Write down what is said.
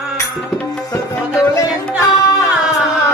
సొగతులెంత.